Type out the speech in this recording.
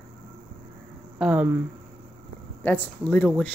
That's Little Witch.